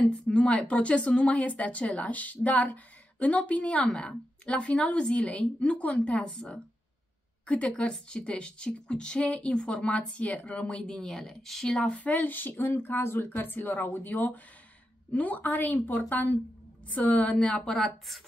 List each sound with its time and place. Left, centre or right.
0.1 s speech: left
7.4 s speech: left
10.8 s speech: centre
11.7 s speech: centre
12.0 s speech: left; by 17.9 s centre